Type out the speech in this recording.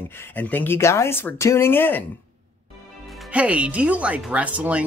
And thank you guys for tuning in. Hey, do you like wrestling?